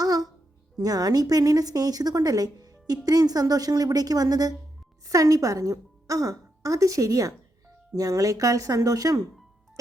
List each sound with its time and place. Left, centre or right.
0.0 s music: right
0.8 s a woman's voice: right